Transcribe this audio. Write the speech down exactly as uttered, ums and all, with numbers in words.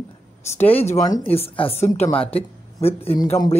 Stage one is asymptomatic with incomplete.